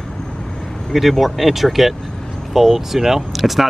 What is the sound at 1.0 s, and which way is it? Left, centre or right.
Speech, centre.